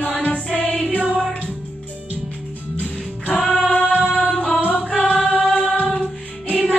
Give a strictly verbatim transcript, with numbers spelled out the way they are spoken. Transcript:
On a Savior. Come, oh come.